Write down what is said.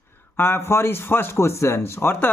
For his first questions. অর্থাৎ।